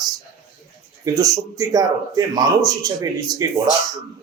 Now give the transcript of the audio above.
কিন্তু সত্যিকার অর্থে মানুষ হিসেবে নিজকে গড়ার জন্য।